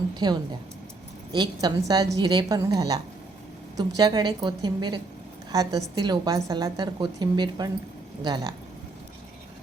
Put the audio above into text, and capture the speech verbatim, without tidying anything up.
ठेवून द्या. एक चमचा जिरे पण घाला. तुमच्याकडे कोथिंबीर खात असतील उपासाला तर कोथिंबीर पण घाला.